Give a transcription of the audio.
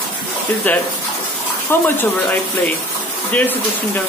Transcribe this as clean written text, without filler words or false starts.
Is that how much ever I play, there's a question.